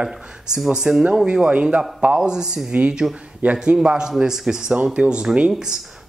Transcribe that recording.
Se você não viu ainda, pause esse vídeo e aqui embaixo na descrição tem os links.